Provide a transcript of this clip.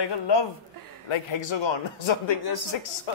Like a love, like hexagon or something. There's six.